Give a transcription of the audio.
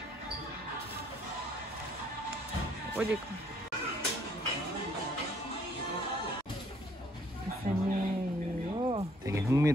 어디가? 되게 흥미.